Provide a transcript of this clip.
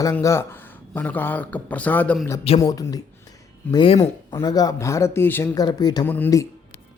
ఫలంగా మనకు ఆ యొక్క ప్రసాదం లభ్యమవుతుంది. మేము అనగా భారతీ శంకర పీఠము నుండి.